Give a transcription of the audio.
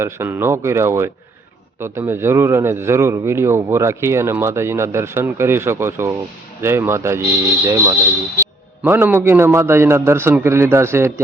દર્શન ન કર્યા હોય તો તમે જરૂર અને જરૂર વિડીયો ઊભો રાખી અને માતાજીના દર્શન કરી શકો છો. જય માતાજી, જય માતાજી. મન મૂકીને માતાજીના દર્શન કરી લીધા છે.